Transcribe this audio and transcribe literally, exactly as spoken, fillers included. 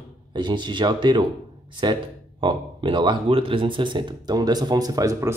A gente já alterou, certo? Ó, menor largura trezentos e sessenta. Então, dessa forma você faz o processo.